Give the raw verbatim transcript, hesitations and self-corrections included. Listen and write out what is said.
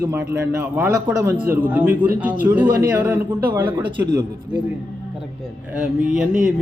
మాట్లాడినా వాళ్ళకు కూడా మంచి జరుగుద్ది. మీ గురించి చెడు అని ఎవరు అనుకుంటే వాళ్ళకు కూడా చెడు జరుగుతుంది. జరిగింది, కరెక్టే. ఆ, మీ అన్ని.